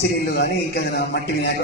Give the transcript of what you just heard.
నీళ్ళు కానీ ఇంకేదైనా మట్టి వినాయకుడు.